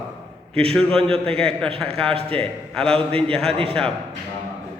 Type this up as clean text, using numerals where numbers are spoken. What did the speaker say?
কিশোরগঞ্জ থেকে একটা শাখা আসছে, আলাউদ্দিন জেহাদি সাহেব।